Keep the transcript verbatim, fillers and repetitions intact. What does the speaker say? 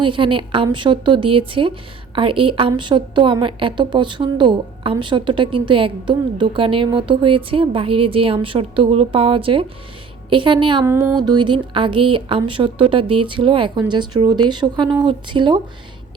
এখানে আমসত্ত্ব দিয়েছে, আর এই আমসত্ত্ব আমার এত পছন্দ। আমসত্ত্বটা কিন্তু একদম দোকানের মতো হয়েছে, বাহিরে যে আমসত্ত্বগুলো পাওয়া যায়। এখানে আম্মু দুই দিন আগেই আমসত্ত্বটা দিয়েছিল, এখন জাস্ট রোদে শুকানো হচ্ছিল।